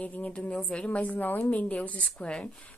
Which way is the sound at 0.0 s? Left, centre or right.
Centre.